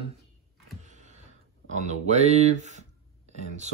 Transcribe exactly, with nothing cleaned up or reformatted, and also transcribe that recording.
On the wave and